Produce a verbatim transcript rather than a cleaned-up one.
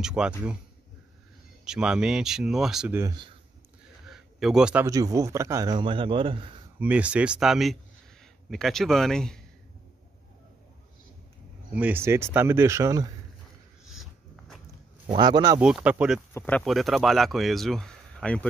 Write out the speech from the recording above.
vinte e quatro, viu? Ultimamente, nossa Deus. Eu gostava de Volvo pra caramba, mas agora o Mercedes tá me, me cativando, hein? O Mercedes tá me deixando com água na boca pra poder, pra poder trabalhar com eles, viu? A